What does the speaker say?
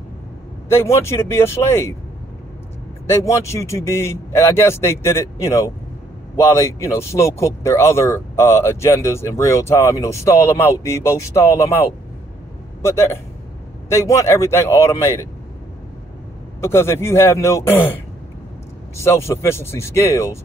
They want you to be a slave. They want you to be, and I guess they did it, you know, while they, you know, slow cook their other agendas in real time, you know, stall them out, Debo, stall them out. But they want everything automated. Because if you have no self-sufficiency skills,